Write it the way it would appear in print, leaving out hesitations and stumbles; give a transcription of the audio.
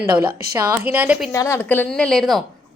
ഉണ്ടാവില്ല. ഷാഹിനാന്റെ പിന്നാലെ നടക്കൽ തന്നെയല്ലായിരുന്നോ?